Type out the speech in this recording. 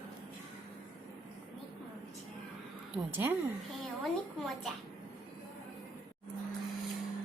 অনেক মজা। মজা। হ্যাঁ, অনেক মজা।